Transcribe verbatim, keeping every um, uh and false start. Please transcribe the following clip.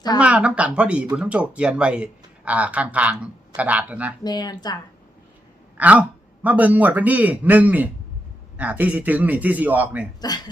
มันมาน้ำกันพอดีบุญน้ำโชคเกียนไว้อ่าข้างๆกระดาษนะนะ แม่นจ้ะ เอามาเบิ่งงวดวันที่หนึ่งนี่ อ่า ที่สิถึงนี่ที่สิออกนี่